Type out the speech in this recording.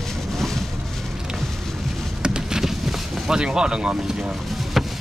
我先画两项物件。